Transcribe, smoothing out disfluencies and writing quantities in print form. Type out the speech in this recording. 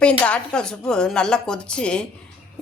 இப்போ இந்த ஆட்டுக்கால் சூப்பு நல்லா கொதித்து.